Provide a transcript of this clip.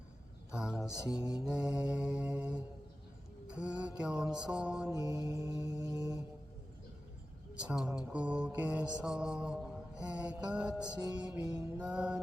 당신의 그 겸손이 천국에서 해같이 빛나리.